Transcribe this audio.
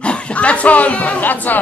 That's all, that's all.